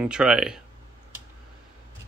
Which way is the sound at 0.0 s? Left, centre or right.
Centre.